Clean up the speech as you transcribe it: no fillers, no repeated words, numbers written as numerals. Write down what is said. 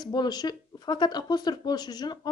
Bo'lishi, faqat apostrof bo'lishi uchun.